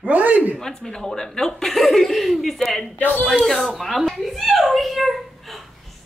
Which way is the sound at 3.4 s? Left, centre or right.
Centre.